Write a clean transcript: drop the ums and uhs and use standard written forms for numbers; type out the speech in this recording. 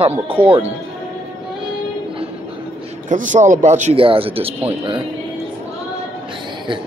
I'm recording, because it's all about you guys at this point, man.